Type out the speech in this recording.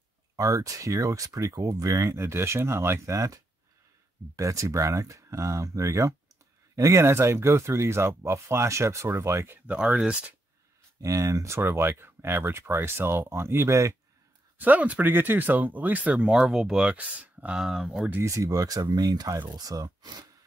Art here looks pretty cool. Variant edition. I like that. Betsy Braddock. There you go. And again, as I go through these, I'll flash up sort of like the artist and sort of like average price sell on eBay. So that one's pretty good too. So at least they're Marvel books or DC books of main titles. So.